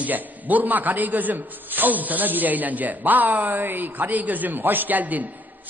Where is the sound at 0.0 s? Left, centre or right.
Right.